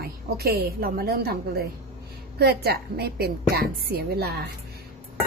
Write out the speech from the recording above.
โอเค เรามาเริ่มทำกันเลย เพื่อจะไม่เป็นการเสียเวลา